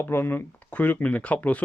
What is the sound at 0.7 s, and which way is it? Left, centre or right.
Speech, left.